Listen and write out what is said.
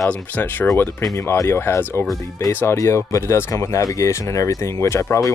1000% sure what the premium audio has over the base audio, but it does come with navigation and everything, which I probably